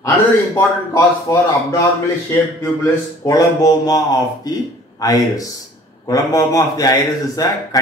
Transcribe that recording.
Another important cause for abnormally shaped pupil is coloboma of the iris. Coloboma of the iris is a